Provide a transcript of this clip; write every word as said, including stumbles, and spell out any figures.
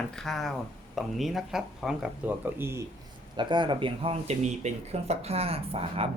ข้าวตรงนี้นะครับ พร้อมกับตัวเก้าอี้ แล้วก็ระเบียงห้องจะมีเป็นเครื่องซักผ้าฝา